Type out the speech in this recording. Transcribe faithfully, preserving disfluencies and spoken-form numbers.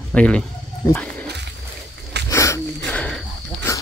Really?